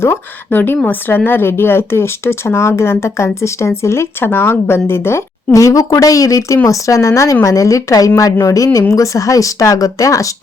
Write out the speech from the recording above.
ನೋಡಿ, ಮೊಸರನ್ನ ರೆಡಿ ಆಯಿತು. ಎಷ್ಟು ಚೆನ್ನಾಗಿರೋಂಥ ಕನ್ಸಿಸ್ಟೆನ್ಸಿಲಿ ಚೆನ್ನಾಗಿ ಬಂದಿದೆ. ನೀವು ಕೂಡ ಈ ರೀತಿ ಮೊಸರನ್ನ ನಿಮ್ಮ ಮನೇಲಿ ಟ್ರೈ ಮಾಡಿ ನೋಡಿ, ನಿಮಗೂ ಸಹ ಇಷ್ಟ ಆಗುತ್ತೆ ಅಷ್ಟು.